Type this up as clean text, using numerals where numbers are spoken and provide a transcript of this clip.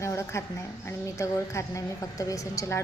एवढं खात नाही आणि मी तर गोड खात नाही, मी फक्त बेसनचे लाडू.